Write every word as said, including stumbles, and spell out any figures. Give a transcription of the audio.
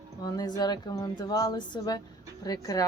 Вони зарекомендували себе прекрасно.